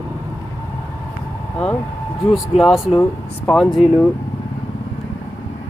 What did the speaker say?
Juice గ్లాసులు, స్పాంజీలు.